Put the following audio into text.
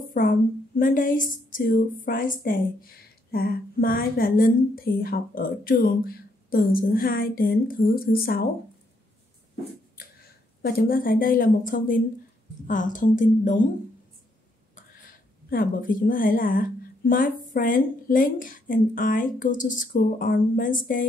From Mondays to Friday, là Mai và Linh thì học ở trường từ thứ hai đến thứ thứ sáu. Và chúng ta thấy đây là một thông tin đúng. Bởi vì chúng ta thấy là my friend Linh and I go to school on Wednesday.